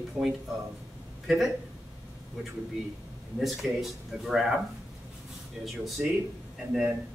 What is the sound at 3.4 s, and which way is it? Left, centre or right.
A man's voice, centre.